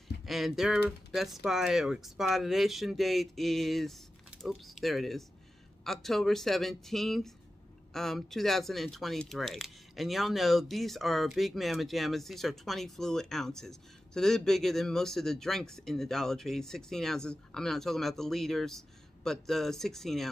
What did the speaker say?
And their Best Buy or expiration date is, oops, there it is, October 17th, 2023. And y'all know these are big mamma jammas. These are 20 fluid ounces. So they're bigger than most of the drinks in the Dollar Tree. 16 ounces. I'm not talking about the liters, but the 16